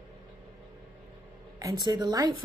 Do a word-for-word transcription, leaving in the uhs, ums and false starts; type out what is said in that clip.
And say the light